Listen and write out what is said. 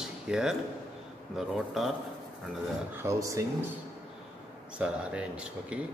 Here the rotor and the housings are arranged. Okay.